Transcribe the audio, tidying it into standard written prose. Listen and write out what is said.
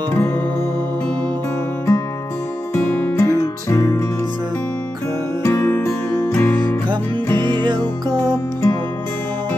บอก ถึงสักครั้ง คำเดียวก็พอ